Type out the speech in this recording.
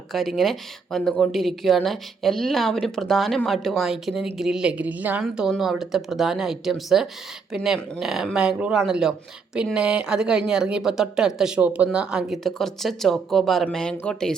ആൾക്കാരിങ്ങനെ വന്നുകൊണ്ടിരിക്കുകയാണ്. എല്ലാവരും പ്രധാനമായിട്ട് വാങ്ങിക്കുന്നത് ഗ്രില്ലാണെന്ന് തോന്നുന്നു അവിടുത്തെ പ്രധാന ഐറ്റംസ്. പിന്നെ മാംഗ്ലൂരാണല്ലോ. പിന്നെ അത് കഴിഞ്ഞ് ഇറങ്ങിയപ്പോൾ തൊട്ടടുത്ത ഷോപ്പിൽ നിന്ന് അങ്കിത്ത് കുറച്ച് chocobar mango taste.